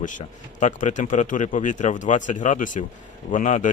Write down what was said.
Так, при температурі повітря в 20 градусів вона.